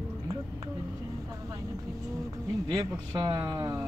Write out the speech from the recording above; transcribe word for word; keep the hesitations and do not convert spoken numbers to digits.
Hindi sila nakakain ng pizza. Hindi, pag sa.